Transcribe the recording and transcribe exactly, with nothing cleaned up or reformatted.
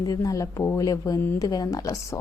ഇത് നല്ലപോലെ വെന്ത് വരാൻ നല്ല.